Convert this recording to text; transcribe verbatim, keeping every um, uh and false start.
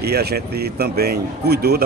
E a gente também cuidou da